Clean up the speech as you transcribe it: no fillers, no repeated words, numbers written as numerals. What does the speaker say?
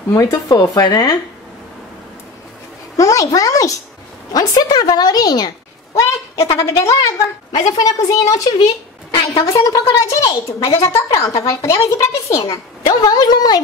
Muito fofa, né? Mamãe, vamos? Onde você tava, Laurinha? Ué, eu tava bebendo água. Mas eu fui na cozinha e não te vi. Ah, então você não procurou direito. Mas eu já tô pronta, podemos ir pra piscina. Então vamos, mamãe.